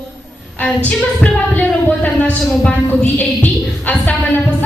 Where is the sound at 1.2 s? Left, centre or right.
Left.